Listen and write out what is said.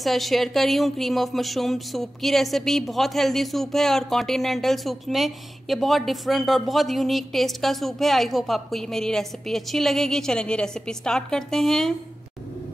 साथ शेयर कर रही हूँ cream of mushroom soup की रेसिपी। बहुत हेल्दी सूप है और कॉन्टिनेंटल सूप में ये बहुत डिफरेंट और बहुत यूनिक टेस्ट का सूप है। I hope आपको ये मेरी रेसिपी अच्छी लगेगी। चलें ये रेसिपी स्टार्ट करते हैं।